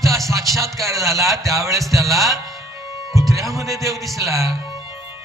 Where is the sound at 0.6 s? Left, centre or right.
Right.